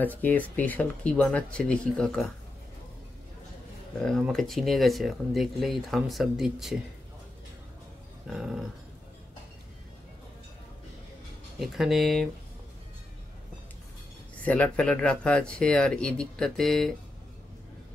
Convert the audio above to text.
আজকে স্পেশাল কি বানাচ্ছে দেখি কাকা। আমাকে চিনে গেছে, এখন দেখলেই থামস আপ দিচ্ছে। এখানে স্যালাড ফ্যালাড রাখা আছে, আর এদিকটাতে।